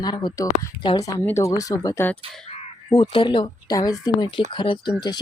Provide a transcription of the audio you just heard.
होतो त्यावेळेस आम्ही दोघं सोबतच उतरलो. त्यावेळेस ती म्हटली, खरंच तुमच्याशी.